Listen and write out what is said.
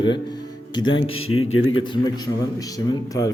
Giden kişiyi geri getirmek için olan işlemin tarifi.